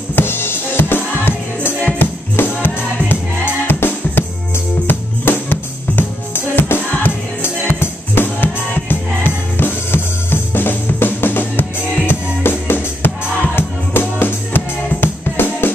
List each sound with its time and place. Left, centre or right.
0.1 s music: left